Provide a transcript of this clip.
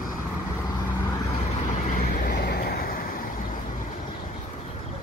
(no speech)